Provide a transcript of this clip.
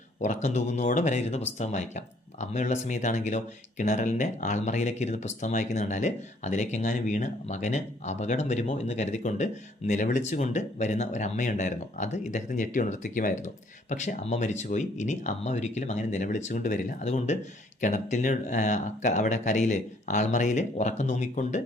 ഉറക്കം തൂങ്ങുന്നതോടെ വരെ ഇരുന്ന് പുസ്തകം വായിക്കാം. അമ്മയുള്ള സമയത്താണെങ്കിലോ കിണറിന്റെ ആൾമറയിലേക്ക് ഇരുന്ന് പുസ്തകം വായിക്കുന്ന കണ്ടാൽ അതിലേക്കെങ്ങാനും വീണ് മകന് അപകടം വരുമോ എന്ന് കരുതിക്കൊണ്ട് നിലവിളിച്ചുകൊണ്ട് വരുന്ന ഒരമ്മയുണ്ടായിരുന്നു. അത് ഇദ്ദേഹത്തെ ഞെട്ടി ഉണർത്തിക്കുമായിരുന്നു. പക്ഷേ അമ്മ മരിച്ചുപോയി. ഇനി അമ്മ ഒരിക്കലും അങ്ങനെ നിലവിളിച്ചുകൊണ്ട് വരില്ല. അതുകൊണ്ട് കിണറ്റിന്റെ അവിടെ കരയിൽ ആൾമറയിൽ ഉറക്കം തൂങ്ങിക്കൊണ്ട്.